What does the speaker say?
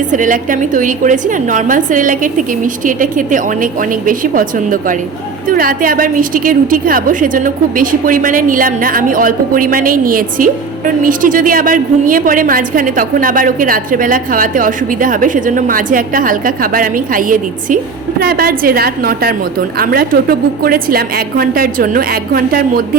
সেরেলাকটা আমি তৈরি করেছি না, নর্মাল সেরেলাকের থেকে মিষ্টি এটা খেতে অনেক অনেক বেশি পছন্দ করে। তো রাতে আবার মিষ্টিকে রুটি খাবো, সেজন্য খুব বেশি পরিমাণে নিলাম না, আমি অল্প পরিমাণেই নিয়েছি। কারণ মিষ্টি যদি আবার ঘুমিয়ে পড়ে মাঝখানে, তখন আবার ওকে রাত্রেবেলা খাওয়াতে অসুবিধা হবে, সেজন্য মাঝে একটা হালকা খাবার আমি খাইয়ে দিচ্ছি। প্রায় বাজে রাত 9টার মতন। আমরা টোটো বুক করেছিলাম 1 ঘন্টার জন্য। 1 ঘন্টার মধ্যে।